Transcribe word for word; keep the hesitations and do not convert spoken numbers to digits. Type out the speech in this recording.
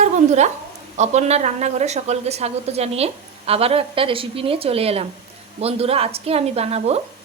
বন্ধুরা, অপর্ণার রান্নাঘরে সকলকে স্বাগত জানিয়ে আবারও একটা রেসিপি নিয়ে চলে এলাম। বন্ধুরা, আজকে আমি বানাবো।